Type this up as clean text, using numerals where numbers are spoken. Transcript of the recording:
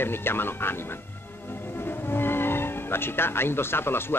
Chiamano anima. La città ha indossato la sua